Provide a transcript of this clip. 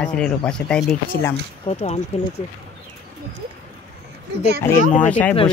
পাঁচিলের ওপাশে, তাই দেখছিলাম। কত আম ফেলেছে। আর এই মহাশয়।